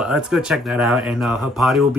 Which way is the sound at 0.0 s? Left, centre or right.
Centre.